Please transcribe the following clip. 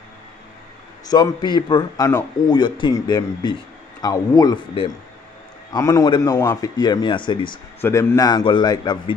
Some people a nuh who yuh think dem be. A wolf dem. And mi know dem nuh waan fi hear mi a seh dis, so dem nah go like da video.